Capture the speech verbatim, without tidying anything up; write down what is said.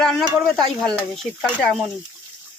রান্না করবে তাই ভাল লাগে, শীতকালটা এমনই।